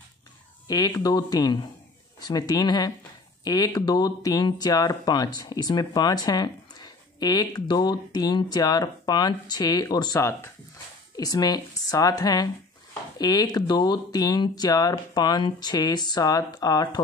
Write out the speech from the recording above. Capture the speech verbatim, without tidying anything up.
एक दो तीन, इसमें तीन हैं। एक दो तीन चार पाँच, इसमें पाँच हैं। एक दो तीन चार पाँच छः और सात, इसमें सात हैं। एक दो तीन चार पाँच छः सात आठ।